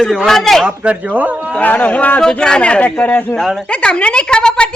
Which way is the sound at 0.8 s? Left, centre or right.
Right.